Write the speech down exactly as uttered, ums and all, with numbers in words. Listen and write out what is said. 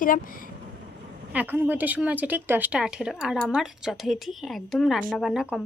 এখন ঘড়িতে সময় হচ্ছে ঠিক দশটা আঠেরো, আর আমার যথারীতি একদম রান্নাবান্না কম।